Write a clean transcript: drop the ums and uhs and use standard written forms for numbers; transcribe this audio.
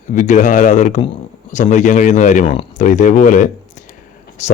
വിഗ്രഹാരാധകർക്കും സമ്മതിക്കാൻ കഴിയുന്ന കാര്യമാണ്. അപ്പോൾ ഇതേപോലെ.